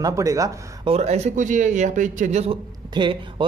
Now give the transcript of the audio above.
पड़ेगा। और ऐसे कुछ ये यहाँ पे चेंजेस थे। और।